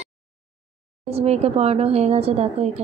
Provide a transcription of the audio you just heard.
মেয়েকে পড়ানো হয়ে গেছে, দেখো এখানে।